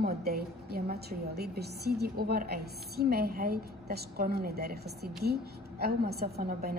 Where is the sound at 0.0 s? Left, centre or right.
Right.